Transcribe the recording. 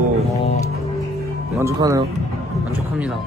만족하나요? 만족합니다.